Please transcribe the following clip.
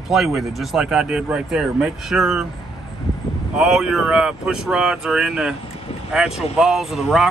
Play with it just like I did right there. Make sure all your push rods are in the actual balls of the rocker.